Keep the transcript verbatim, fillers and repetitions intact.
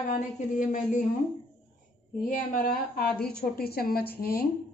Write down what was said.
लगाने के लिए मैं ली हूँ ये हमारा आधी छोटी चम्मच हींग।